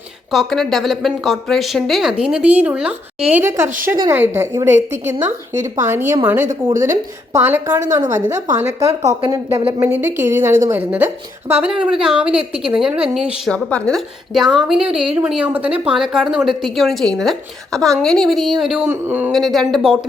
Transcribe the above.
Coconut development കോർപ്പറേഷന്റെ അധീനതയിലുള്ള കേര കർഷകരായിട്ട് ഇവിടെ എത്തിക്കുന്ന ഈ ഒരു പാനീയമാണ്. ഇത് കൂടുതലും പാലക്കാട് നിന്നാണ് വരുന്നത്. പാലക്കാട് കോക്കനട്ട് ഡെവലപ്മെൻറ്റിന്റെ കീഴിൽ നിന്നാണ് ഇത് വരുന്നത്. അപ്പോൾ അവരാണ് ഇവിടെ രാവിലെ എത്തിക്കുന്നത്. ഞാനിവിടെ അന്വേഷിച്ചു. അപ്പോൾ പറഞ്ഞത് രാവിലെ ഒരു 7 മണിയാകുമ്പോൾ തന്നെ പാലക്കാട് നിന്ന് ഇവിടെ എത്തിക്കുകയാണ് ചെയ്യുന്നത്. അപ്പോൾ അങ്ങനെ ഇവർ ഈ ഒരു ഇങ്ങനെ 2 ബോട്ടിൽ.